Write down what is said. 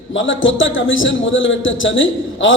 మళ్ళీ కొత్త కమిషన్ మొదలు పెట్టచ్చని ఆ.